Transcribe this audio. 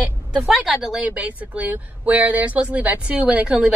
The flight got delayed basically, where they're supposed to leave at 2, but they couldn't leave